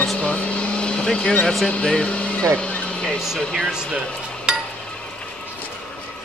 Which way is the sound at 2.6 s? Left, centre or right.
Left.